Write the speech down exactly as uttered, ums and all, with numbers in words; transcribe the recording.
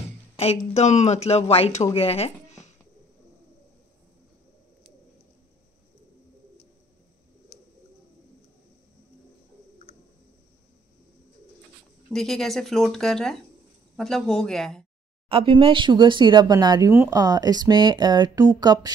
एकदम मतलब वाइट हो गया है। देखिए कैसे फ्लोट कर रहा है, मतलब हो गया है। अभी मैं शुगर सिरप बना रही हूँ। इसमें टू कप।